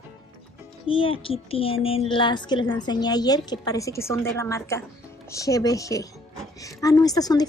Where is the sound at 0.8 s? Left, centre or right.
Centre.